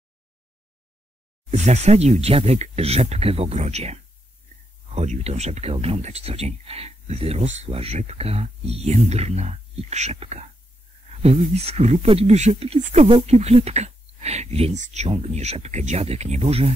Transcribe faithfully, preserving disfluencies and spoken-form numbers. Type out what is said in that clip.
Zasadził dziadek rzepkę w ogrodzie. Chodził tą rzepkę oglądać co dzień. Wyrosła rzepka jędrna i krzepka. Oj, schrupać by rzepki z kawałkiem chlebka. Więc ciągnie rzepkę dziadek nieboże.